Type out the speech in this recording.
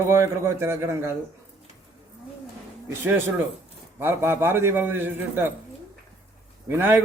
ఎక్కడికో తిరగడం కాదు. విశ్వేశ్వరుడు పార్వతీ పరమేశ్వరుడు వినాయకుడు.